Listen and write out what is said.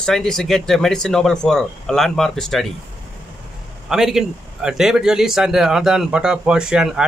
Scientists get Medicine Nobel for a landmark study. American David Julius and Ardem Patapoutian